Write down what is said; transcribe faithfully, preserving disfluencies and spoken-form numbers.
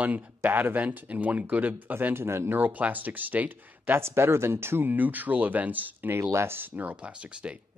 One bad event and one good event in a neuroplastic state, that's better than two neutral events in a less neuroplastic state.